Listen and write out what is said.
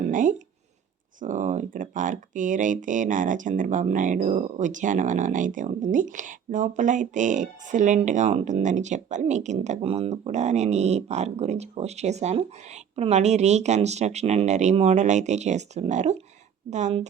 ఉన్నాయి. సో ఇక్కడ పార్క్ పేరు అయితే నారా చంద్రబాబు నాయుడు ఉద్యానవనం అని అయితే ఉంటుంది. లోపల అయితే ఎక్సలెంట్గా ఉంటుందని చెప్పాలి. మీకు ఇంతకు ముందు కూడా నేను ఈ పార్క్ గురించి పోస్ట్ చేశాను. ఇప్పుడు మళ్ళీ reconstruction and remodel అయితే చేస్తున్నారు. దాంతో.